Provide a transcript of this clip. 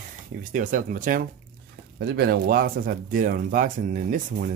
If you're still subbed to my channel. But it's been a while since I did an unboxing, and this one